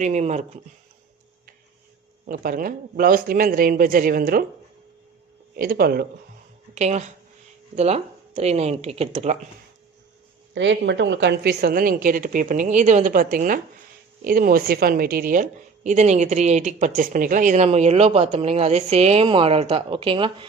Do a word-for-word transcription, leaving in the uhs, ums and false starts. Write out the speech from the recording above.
ப்ரீமியமாக இருக்கும். இங்கே பாருங்கள், ப்ளவுஸ்லேயுமே அந்த ரெயின்போ ஜரி வந்துடும். இது பல்லு. ஓகேங்களா? இதெல்லாம் த்ரீ நைன்ட்டிக்கு எடுத்துக்கலாம். ரேட் மட்டும் உங்களுக்கு கன்ஃபியூஸ் வந்தால் நீங்கள் கேட்டுட்டு பே பண்ணிங்க. இது வந்து பார்த்திங்கன்னா இது மோசிஃபான் மெட்டீரியல். இது நீங்கள் த்ரீ எயிட்டிக்கு பர்ச்சேஸ் பண்ணிக்கலாம். இது நம்ம எல்லோ பார்த்தோம் இல்லைங்களா, அதே சேம் மாடல் தான். ஓகேங்களா?